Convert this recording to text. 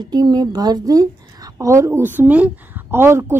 में भर दें और उसमें और कुछ।